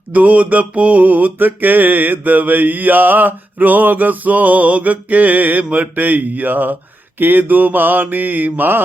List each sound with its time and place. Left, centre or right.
0.1 s mantra: right